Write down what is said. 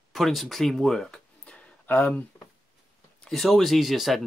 Put in some clean work. It's always easier said than